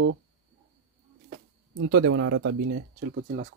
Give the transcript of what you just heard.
Întotdeauna arăta bine, cel puțin la.